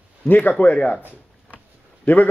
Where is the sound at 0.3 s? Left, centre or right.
Left.